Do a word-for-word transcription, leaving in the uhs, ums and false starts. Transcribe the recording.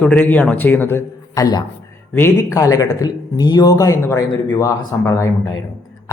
തുടരുകയാണോ ചെയ്യുന്നത്? അല്ല. വേദിക് കാലഘട്ടത്തിൽ നിയോഗ എന്ന് പറയുന്ന ഒരു വിവാഹ സമ്പ്രദായം ഉണ്ടായിരുന്നു.